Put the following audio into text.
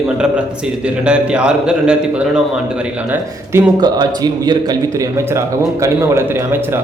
நீதிமன்றம் ரத்து செய்தது. 2006 முதல் 2011ஆம் ஆண்டு வரையிலான திமுக ஆட்சியில் உயர் கல்வித்துறை அமைச்சராகவும் கனிம வளத்துறை அமைச்சராகவும்.